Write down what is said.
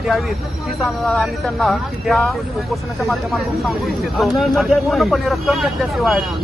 द्यावीत, हीच आम्ही त्यांना या उपोषणाच्या माध्यमातून सांगू इच्छितो आणि पूर्णपणे रक्कम घेतल्याशिवाय.